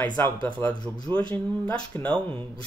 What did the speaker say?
Mais algo para falar do jogo de hoje? Acho que não.